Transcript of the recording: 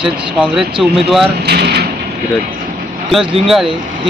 तसेच काँग्रेसचे उमेदवार धीरज लिंगाळे हे.